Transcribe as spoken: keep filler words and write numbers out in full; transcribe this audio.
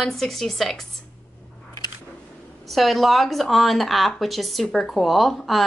one sixty-six. So it logs on the app, which is super cool. Um,